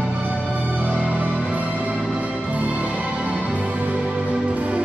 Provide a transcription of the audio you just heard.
(no speech)